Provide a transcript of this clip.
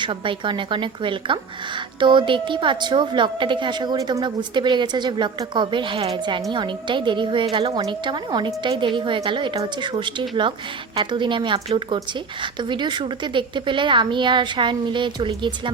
সবাইকে অনেক অনেক welcome. তো দেখতেই পাচ্ছ ভ্লগটা দেখে আশা করি তোমরা বুঝতে পেরে গেছো যে ভ্লগটা কবের। হ্যাঁ জানি অনেকটাই দেরি হয়ে গেল, অনেকটা মানে অনেকটাই দেরি হয়ে গেল। এটা হচ্ছে ষষ্ঠীর ভ্লগ, এতদিনে আমি আপলোড করছি। তো ভিডিও শুরুতে দেখতে পেলে আমি আর সায়ন মিলে চলে গিয়েছিলাম।